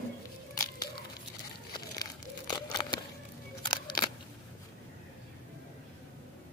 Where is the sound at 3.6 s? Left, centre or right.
Centre.